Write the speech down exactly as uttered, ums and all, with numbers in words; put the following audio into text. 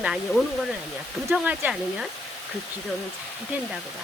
많이 오는 건 아니야. 부정하지 않으면 그 기도는 잘 된다고 봐.